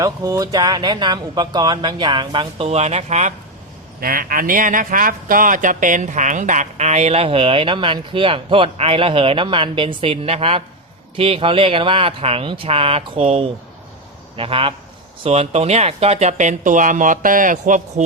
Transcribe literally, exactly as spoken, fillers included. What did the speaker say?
แล้วครูจะแนะนำอุปกรณ์บางอย่างบางตัวนะครับ นะอันเนี้ยนะครับก็จะเป็นถังดักไอระเหยน้ำมันเครื่อง โทษไอระเหยน้ำมันเบนซินนะครับ ที่เขาเรียกกันว่าถัง charcoal นะครับ ส่วนตรงเนี้ยก็จะเป็นตัวมอเตอร์ควบคุม